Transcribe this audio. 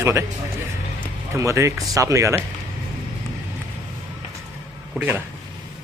मध्ये मध्ये एक साप निघालाय. कुठे गेला?